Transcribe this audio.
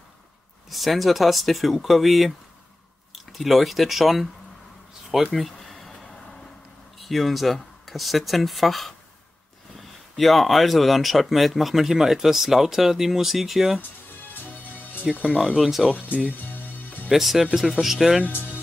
Die Sensortaste für UKW, die leuchtet schon. Das freut mich. Hier unser Kassettenfach. Ja, also dann schalten wir jetzt, machen wir hier mal etwas lauter die Musik hier. Hier können wir übrigens auch die Bässe ein bisschen verstellen.